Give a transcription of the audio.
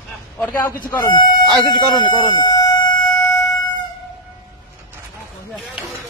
ଅଟକେ, ଆଉ କିଛି କରନି। ଆଉ କିଛି କରନି, କରନି।